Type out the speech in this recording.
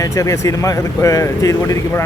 ചെറിയ സിനിമ ചെയ്തുകൊണ്ടിരിക്കുമ്പോഴാണ്.